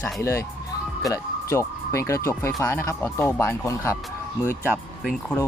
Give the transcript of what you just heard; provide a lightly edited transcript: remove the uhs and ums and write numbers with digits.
สๆเลย กระจกเป็นกระจกไฟฟ้านะครับ ออโต้บานคนขับ มือจับเป็นโคร